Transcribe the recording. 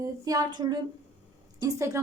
Diğer türlü Instagram.